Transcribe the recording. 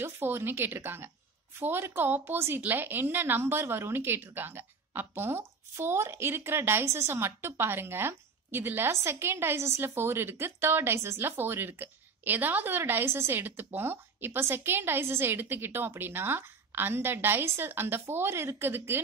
4னு கேட்டிருக்காங்க. 4க்கு ஆப்போசிட்ல என்ன நம்பர் வரும்னு கேட்டிருக்காங்க. அப்போ 4 இருக்கிற டைசஸை மட்டும் பாருங்க. இதுல செகண்ட் டைசஸ்ல 4 இருக்கு, தேர்ட் டைசஸ்ல 4 இருக்கு. ஏதாவது ஒரு டைசஸ் எடுத்துப்போம். இப்போ செகண்ட் டைசஸ் எடுத்துக்கிட்டோம் அப்படின்னா அந்த டைசஸ் அந்த 4 இருக்கிறதுக்கு.